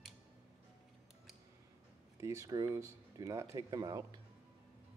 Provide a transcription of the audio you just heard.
These screws, do not take them out.